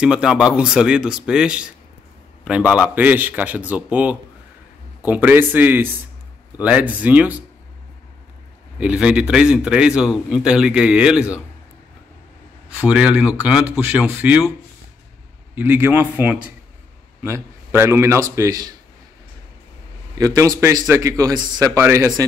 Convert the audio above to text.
Cima tem uma bagunça ali dos peixes, para embalar peixe, caixa de isopor. Comprei esses LEDzinhos. Ele vem de 3 em 3, eu interliguei eles, ó. Furei ali no canto, puxei um fio e liguei uma fonte, né, para iluminar os peixes. Eu tenho uns peixes aqui que eu separei.